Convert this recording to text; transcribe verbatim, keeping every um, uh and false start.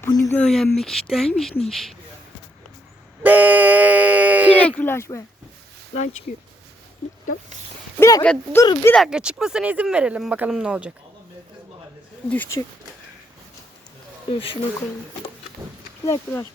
Bunu öğrenmek ister misiniz? Flag flash be. Lan çıkıyor. Bir dakika dur, bir dakika, çıkmasına izin verelim, bakalım ne olacak. Düşecek. Dur şunu koyalım. Flag flash.